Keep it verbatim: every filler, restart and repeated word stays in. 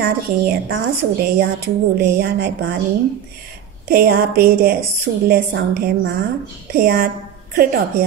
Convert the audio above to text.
ရားသခင်ရဲ့သားဆိုတဲ့ရာထူးကိုလည်းရလိုက်ပါပြီ။ဘုရားပေးတဲ့ဆုလက်ဆောင်ထဲမှာဘုရားခရစ်တော်ဘုရား။